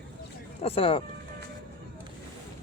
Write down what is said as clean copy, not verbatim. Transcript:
তাছাড়া।